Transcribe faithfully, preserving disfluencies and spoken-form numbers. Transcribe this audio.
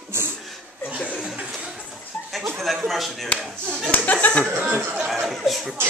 Okay. Thank you for that commercial, dear guys. Right.